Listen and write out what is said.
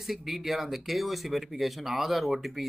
பேசிக் detail, அந்த KYC verification, Aadhaar OTP.